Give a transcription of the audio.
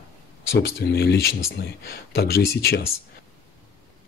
Собственные, личностные. Так же и сейчас.